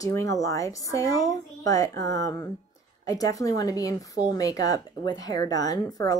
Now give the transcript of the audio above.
doing a live sale, but I definitely want to be in full makeup with hair done for a